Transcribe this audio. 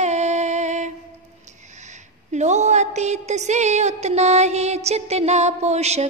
लो अतीत से उतना ही जितना पोषक।